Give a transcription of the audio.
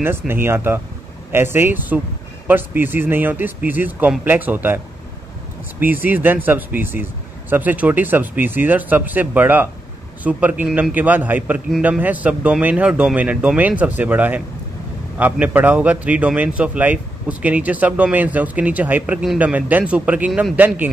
नहीं आता। ऐसे ही सुपर स्पीसीज नहीं होती, स्पीसीज कॉम्प्लेक्स होता है। स्पीसीज then सब स्पीसीज, सबसे छोटी सब स्पीसीज और सबसे बड़ा सुपर किंगडम के बाद हाइपर किंगडम है, सब डोमेन है और डोमेन है। डोमेन सबसे बड़ा है, आपने पढ़ा होगा 3 domains of life, उसके नीचे सब डोमेन्स है, उसके नीचे हाइपर किंगडम है, then super kingdom, then kingdom.